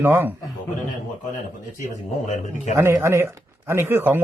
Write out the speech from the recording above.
น้อง บอกไปแน่ๆงวดก็แน่ๆเพิ่น FC มันสิงงเลยมันสิแคป อันนี้คือของ